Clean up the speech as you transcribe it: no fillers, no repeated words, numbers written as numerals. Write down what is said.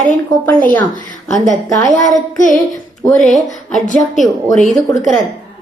கூப்பிடலையாம். அந்த தாயாருக்கு ஒரு அட்ஜெக்டிவ், ஒரு இது கொடுக்கிறார்.